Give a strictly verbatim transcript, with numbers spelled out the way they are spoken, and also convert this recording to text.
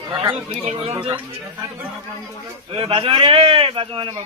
बाजूमा रे बाजूमा।